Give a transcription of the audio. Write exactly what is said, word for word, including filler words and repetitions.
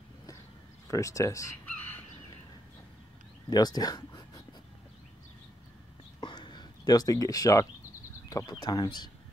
First test. They'll still, they'll still get shocked a couple times.